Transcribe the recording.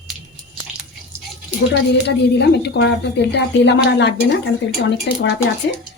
গোটা জিরেটা দিয়ে দিলাম। একটু কড়াটা তেল আমার আর লাগবে না, কেন তেলটা অনেকটাই কড়াতে আছে।